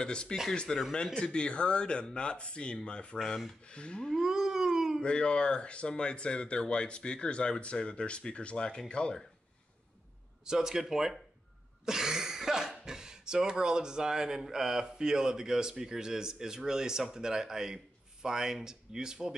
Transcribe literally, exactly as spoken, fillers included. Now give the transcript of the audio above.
The speakers that are meant to be heard and not seen, my friend. They are, some might say that they're white speakers. I would say that they're speakers lacking color. So it's a good point. So overall, the design and uh, feel of the Ghost speakers is, is really something that I, I find useful.